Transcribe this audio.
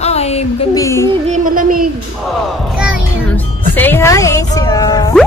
Ay, gabi. Hindi malamig. Say hi, Asia.